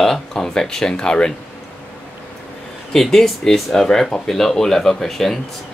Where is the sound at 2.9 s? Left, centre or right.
Centre.